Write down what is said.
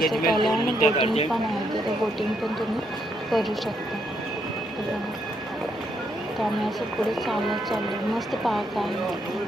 दिसत आलं आणि बोटिंग पण आहे, तिथे बोटिंग पण तुम्ही करू शकता. हे बघा. तर आम्ही असं पुढे चालत चाललो. मस्त पार्क आहे.